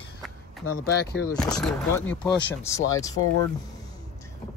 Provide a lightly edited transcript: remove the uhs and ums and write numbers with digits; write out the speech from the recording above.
And on the back here, there's just a little button you push and it slides forward.